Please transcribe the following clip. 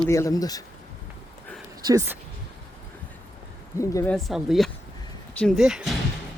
Sallayalım dur. Çöz. Yengem el sallıyor. Şimdi.